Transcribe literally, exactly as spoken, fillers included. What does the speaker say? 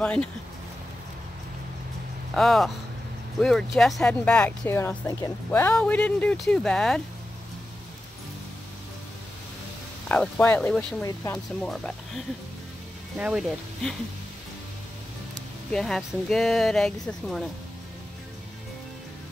Mine. Oh, we were just heading back too, and I was thinking, well, we didn't do too bad. I was quietly wishing we had found some more, but now we did. Gonna have some good eggs this morning.